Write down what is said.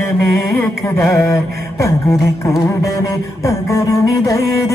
പകുതി കൂടമേ പകരുമിതയത്.